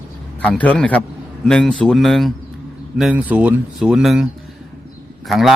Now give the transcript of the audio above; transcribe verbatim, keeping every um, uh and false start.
ข้างเทิงนะครับหนึ่งศูนย์หนึ่ง หนึ่งศูนย์ศูนย์หนึ่ง ข้างล่าง